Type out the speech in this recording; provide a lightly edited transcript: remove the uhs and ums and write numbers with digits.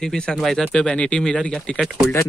भी सनवाइजर पे vanity mirror या टिकट होल्डर।